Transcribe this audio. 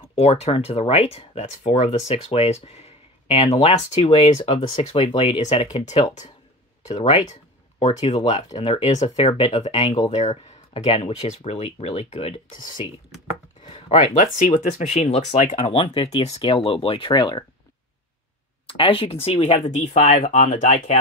or turn to the right. That's 4 of the 6 ways. And the last 2 ways of the 6-way blade is that it can tilt to the right or to the left. And there is a fair bit of angle there, again, which is really, really good to see. All right, let's see what this machine looks like on a 1/50th scale lowboy trailer. As you can see, we have the D5 on the diecast.